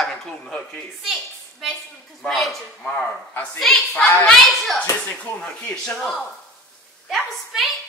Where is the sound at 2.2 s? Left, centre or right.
Centre.